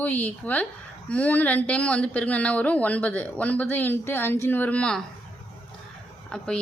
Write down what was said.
Equal 3 ரெண்டு time வந்து பெருக்கணும், என்ன வரும்? 9. 9 இன்ட்டு 5ன்னு வருமா? அப்போ.